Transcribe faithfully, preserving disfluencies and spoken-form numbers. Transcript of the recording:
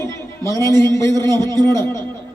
ಮಗನ, ನೀ ಹಿಂಗ್ ಬೈದ್ರ ನಾ ಹೊಕ್ಕಿ ನೋಡ.